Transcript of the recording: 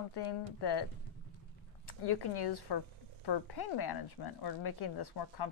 Something that you can use for pain management or making this more comfortable.